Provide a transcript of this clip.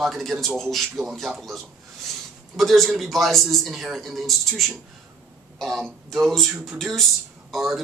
Not going to get into a whole spiel on capitalism. But there's going to be biases inherent in the institution. Those who produce are going